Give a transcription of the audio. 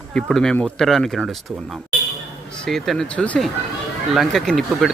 ఇప్పుడు మేము ఉత్తరానికి నడుస్తూ ఉన్నాం. సీతను చూసి లంకకి నిప్పు.